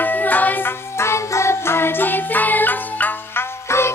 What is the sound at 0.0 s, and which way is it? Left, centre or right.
Music, left.